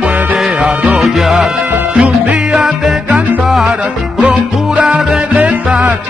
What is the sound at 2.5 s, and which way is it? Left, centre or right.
Music, centre.